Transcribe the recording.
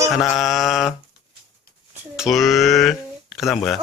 하나, 둘, 그 다음 뭐야?